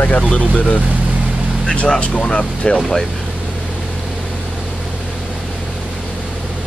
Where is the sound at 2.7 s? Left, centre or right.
Centre.